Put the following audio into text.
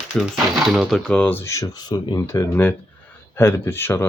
Görürsünüz, binada qaz, işıq, su, internet, hər bir şərait.